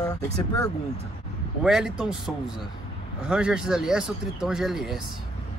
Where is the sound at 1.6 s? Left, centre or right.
Centre.